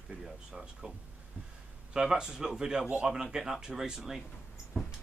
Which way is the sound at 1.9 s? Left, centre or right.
Centre.